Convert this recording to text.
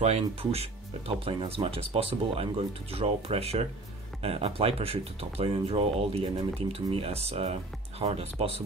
Try and push the top lane as much as possible. I'm going to draw pressure, apply pressure to top lane and draw all the enemy team to me as hard as possible.